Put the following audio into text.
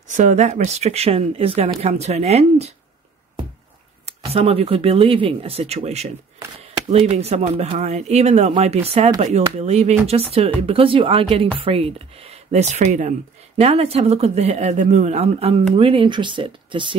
So that restriction is going to come to an end. Some of you could be leaving a situation, leaving someone behind, even though it might be sad, but you'll be leaving just because you are getting freed. There's freedom. Now let's have a look at the moon. I'm really interested to see.